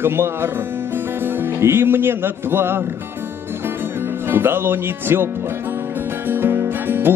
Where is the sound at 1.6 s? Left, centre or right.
Right.